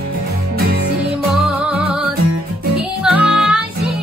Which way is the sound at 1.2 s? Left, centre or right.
Centre.